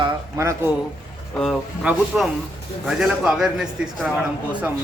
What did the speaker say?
మనకు ప్రభుత్వం ప్రజలకు అవేర్నెస్ తీసుకురావడం కోసం.